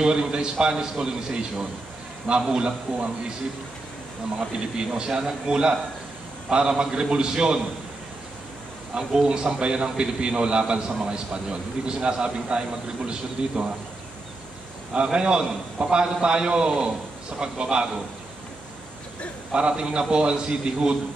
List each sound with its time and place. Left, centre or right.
0.0 s a man's voice: right
4.4 s a man's voice: right
9.2 s a man's voice: right
15.1 s a man's voice: right
19.5 s a man's voice: right